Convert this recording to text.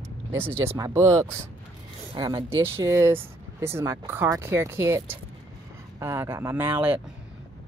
This is just my books. I got my dishes. This is my car care kit. I got my mallet.